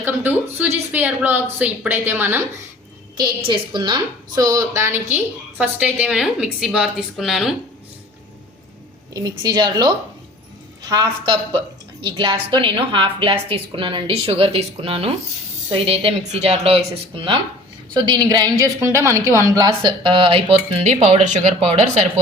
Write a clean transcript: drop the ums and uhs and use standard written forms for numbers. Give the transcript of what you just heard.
Welcome to Suji's PR blog. So ఇప్పుడైతే మనం cake చేసుకుందాం. సో దానికి ఫస్ట్ అయితే నేను మిక్సీ బార్ తీసుకున్నాను. ఈ మిక్సీ జార్లో హాఫ్ కప్, ఈ గ్లాస్తో నేను హాఫ్ గ్లాస్ తీసుకున్నానండి, షుగర్ తీసుకున్నాను. సో ఇదైతే మిక్సీ జార్లో వేసేసుకుందాం. సో దీన్ని గ్రైండ్ చేసుకుంటే మనకి 1 గ్లాస్ అయిపోతుంది powder, sugar powder సరిపోతుంది.